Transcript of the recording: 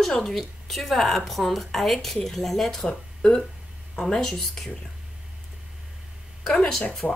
Aujourd'hui, tu vas apprendre à écrire la lettre E en majuscule. Comme à chaque fois,